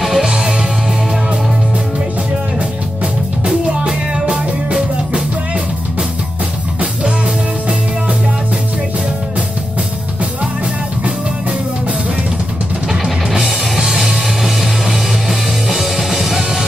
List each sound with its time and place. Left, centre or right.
0.0 s music: centre
3.4 s music: right
13.0 s music: centre